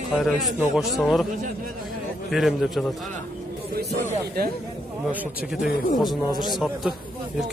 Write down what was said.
Кайра үстүнө кошсоңор, берем деп жатат. Мына ушул чекедеги козуну азыр сатты.